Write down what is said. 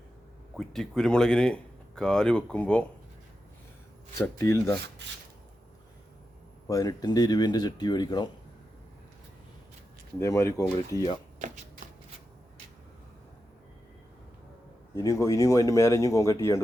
കുറ്റിക്കുരുമുളകിന് കാല് വെക്കുമ്പോൾ ചട്ടിയിൽ ഇതാ 18-ന്റെ 20-ന്റെ ചട്ടി മേടിക്കണം. ഇതേമാതിരി കോൺക്രീറ്റ് ചെയ്യാം. ഇനിയും അതിന്റെ മേലെ ഇനിയും കോൺക്രീറ്റ് ചെയ്യാണ്ട്.